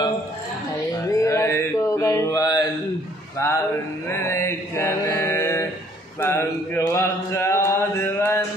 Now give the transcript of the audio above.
കൽവിളക്കുകൾ. പങ്ക്.